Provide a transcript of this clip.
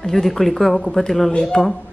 Ljudi, koliko je ovo kupatilo lepo.